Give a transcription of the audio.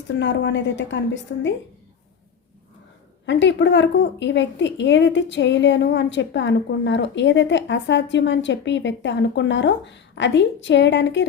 అనేది అయితే కనిపిస్తుంది. అంటే ఇప్పటి వరకు ఈ వ్యక్తి ఏదైతే చేయలేను అని చెప్పి అనుకున్నారో, ఏదైతే అసాధ్యం అని చెప్పి ఈ వ్యక్తి అనుకున్నారో అది చేయడానికి.